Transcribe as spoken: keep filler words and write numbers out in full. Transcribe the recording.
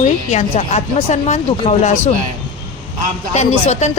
यांचा आत्मसन्मान दुखावला असून त्यांनी स्वतंत्र.